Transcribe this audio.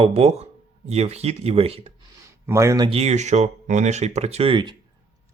Обох є вхід і вихід. Маю надію, що вони ще й працюють.